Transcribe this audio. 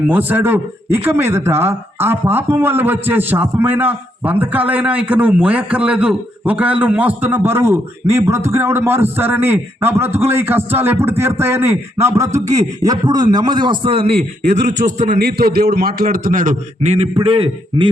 మోసాడు. ఇక మీదట ఆ పాపం వల్ల వచ్చే శాపమైన బంధకాలైనా ఇక నువ్వు మోయక్కర్లేదు. ఒకవేళ నువ్వు మోస్తున్న బరువు నీ బ్రతుకుని ఎవడు మారుస్తారని, నా బ్రతుకులో ఈ కష్టాలు ఎప్పుడు తీరుతాయని, నా బ్రతుకి ఎప్పుడు నెమ్మది వస్తుందని ఎదురు చూస్తున్న నీతో దేవుడు మాట్లాడుతున్నాడు. నేను ఇప్పుడే నీ